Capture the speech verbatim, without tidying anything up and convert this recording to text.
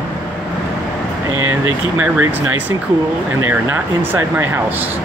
And they keep my rigs nice and cool, and they are not inside my house.